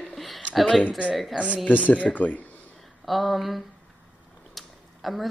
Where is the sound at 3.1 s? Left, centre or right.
Centre.